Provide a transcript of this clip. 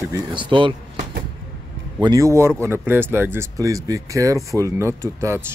To be installed. When you work on a place like this, please be careful not to touch.